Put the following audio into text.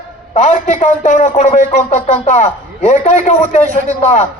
ತಾರ್ಕಿಕ ಅಂತ್ಯವನ್ನು ಕೊಡಬೇಕು ಅಂತಕ್ಕಂಥ ಏಕೈಕ ಉದ್ದೇಶದಿಂದ.